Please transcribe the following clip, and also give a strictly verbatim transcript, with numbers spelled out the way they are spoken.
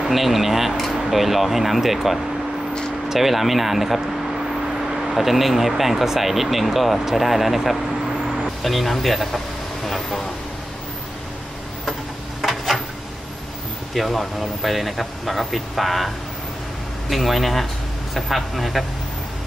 นึ่งนะฮะโดยรอให้น้ำเดือดก่อน ใช้เวลาไม่นานนะครับ เราจะนึ่งให้แป้งเขาใส่นิดนึงก็ใช้ได้แล้วนะครับ ตอนนี้น้ำเดือดแล้วครับเราก็ ก๋วยเตี๋ยวหลอดของเราลงไปเลยนะครับเราก็ปิดฝา นึ่งไว้นะฮะสักพักนะครับ